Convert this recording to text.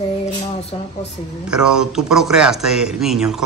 No, eso no es posible. Pero tú procreaste niños.